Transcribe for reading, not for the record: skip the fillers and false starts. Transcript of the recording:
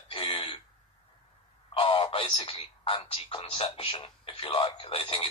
who are basically anti-conception, if you like. They think